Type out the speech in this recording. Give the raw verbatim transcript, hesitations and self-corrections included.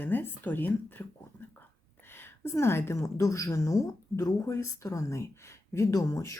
Сторін трикутника. Знайдемо довжину другої сторони. Відомо, що